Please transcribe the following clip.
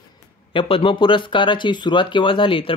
या पद्म पुरस्काराची सुरुवात केव्हा झाली? तर